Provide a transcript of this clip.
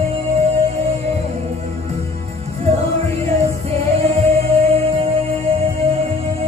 Glorious day.